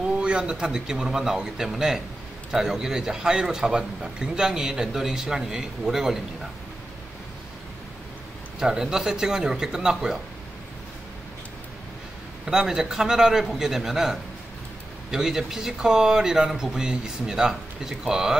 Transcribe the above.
뿌연 듯한 느낌으로만 나오기 때문에 자, 여기를 이제 high로 잡아줍니다. 굉장히 렌더링 시간이 오래 걸립니다. 자, render 세팅은 이렇게 끝났고요. 그 다음에 이제 카메라를 보게 되면은 여기 이제 physical이라는 부분이 있습니다. Physical.